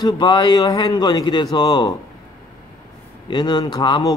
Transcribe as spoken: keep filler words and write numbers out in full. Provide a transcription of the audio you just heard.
Buy a handgun 이렇게 돼서 얘는 감옥.